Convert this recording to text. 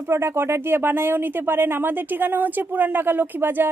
Product order দিয়ে বানায়ও নিতে পারেন। আমাদের ঠিকানা হচ্ছে পুরান ঢাকা লক্ষ্মীবাজার।